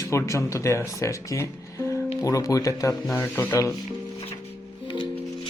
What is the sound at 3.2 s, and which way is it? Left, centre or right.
Speech, left.